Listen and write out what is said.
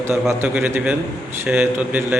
তার বাধ্য করে দিবেন, সে তদবির।